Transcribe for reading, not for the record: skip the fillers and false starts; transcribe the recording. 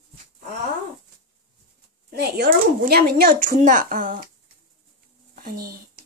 아, 네, 여러분 뭐냐면요. 존나, 아니.